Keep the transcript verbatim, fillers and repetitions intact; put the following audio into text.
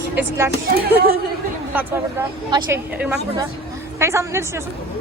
Ezikler. Fatma burada. Ay şey, Irmak burada. Feyzan, ne düşünüyorsun?